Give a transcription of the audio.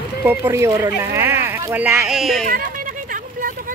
Pupuryoro na nga. Wala eh. Parang may nakita akong plato.